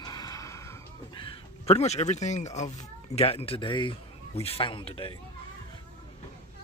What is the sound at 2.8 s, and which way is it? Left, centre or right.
Speech, left.